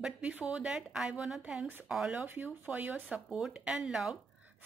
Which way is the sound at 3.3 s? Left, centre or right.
Centre.